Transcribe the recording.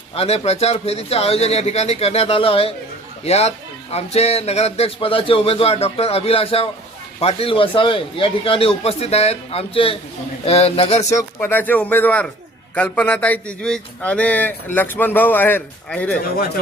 आणि प्रचार फेरीचे आयोजन या ठिकाणी करण्यात आलं आहे. यात आमचे नगराध्यक्ष पदाचे उमेदवार डॉक्टर अभिलाषा पाटील वसावे या ठिकाणी उपस्थित आहेत. आमचे नगरसेवक पदाचे उमेदवार कल्पनाताई तिजवीज आणि लक्ष्मण भाऊ आहिरे.